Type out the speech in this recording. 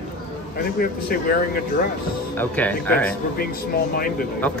I think we have to say wearing a dress. Okay, all right. We're being small-minded.